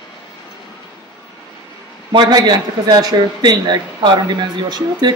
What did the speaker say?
Majd megjelentek az első tényleg háromdimenziós játékok.